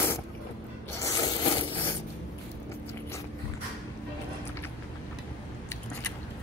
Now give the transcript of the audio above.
(no speech)